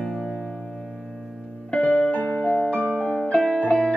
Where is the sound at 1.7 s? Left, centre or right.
Left.